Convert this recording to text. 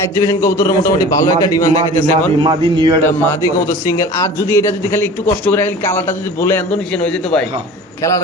Exhibition কবুতরের মোটামুটি ভালো একটা ডিমান্ড দেখাইতেছে এখন। মাদি নিউ। এটা মাদি কবুতর সিঙ্গেল। আর যদি এটা যদি খালি একটু কষ্ট করে খালি কালারটা যদি বলে ইন্দোনেশিয়ান হয়ে যেত ভাই, খেলাটা।